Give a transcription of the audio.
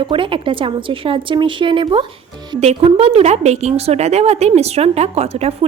করে একটা চামচের সাহায্যে মিশিয়ে নেব। দেখুন বন্ধুরা, বেকিং সোডা দেওয়াতে মিশ্রণটা কতটা ফুলে।